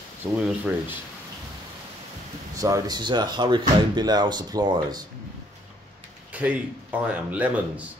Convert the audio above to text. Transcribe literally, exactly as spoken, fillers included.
It's all in the fridge. So this is our Hurricane Bilal suppliers. Key item, lemons.